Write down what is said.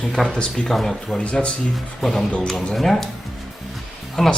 Kartę z plikami aktualizacji wkładam do urządzenia, a